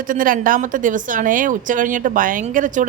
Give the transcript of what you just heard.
ഇന്ന് രണ്ടാമത്തെ ദിവസമാണേ. ഉച്ച കഴിഞ്ഞിട്ട് ഭയങ്കര ചൂട്.